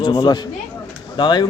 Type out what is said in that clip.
Cumalar. Daha.